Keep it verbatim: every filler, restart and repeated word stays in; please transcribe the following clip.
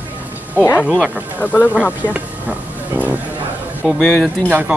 Oh, Ja? Heel lekker. Ook wel ook een hapje. Ja. Probeer de tien.